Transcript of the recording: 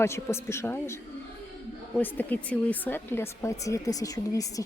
Чи поспішаєш? Ось такий цілий сет для спеції 1200.